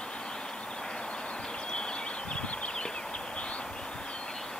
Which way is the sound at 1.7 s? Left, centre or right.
Left.